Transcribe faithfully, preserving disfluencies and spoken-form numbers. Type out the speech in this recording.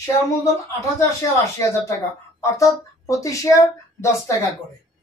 Share মূলধন আট হাজার শেয়ার আশি হাজার টাকা, অর্থাৎ প্রতি শেয়ার দশ টাকা করে।